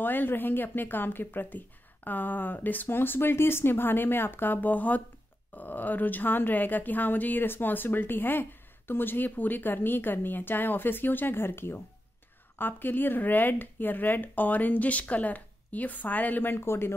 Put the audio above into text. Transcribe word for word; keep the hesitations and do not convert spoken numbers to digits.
Loyal रहेंगे अपने काम के प्रति। रिस्पॉन्सिबिलिटीज़ निभाने में आपका बहुत रुझान रहेगा कि हाँ मुझे ये रिस्पॉन्सिबिलिटी है तो मुझे ये पूरी करनी ही करनी है, चाहे ऑफिस की हो चाहे घर की हो। आपके लिए रेड या red orangish colour, ये फायर एलिमेंट को डिनोट।